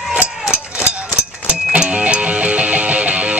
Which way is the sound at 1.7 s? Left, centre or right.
Right.